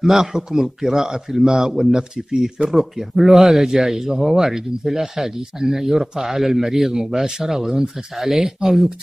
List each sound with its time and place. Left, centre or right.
0.0 s speech: centre
8.4 s speech: centre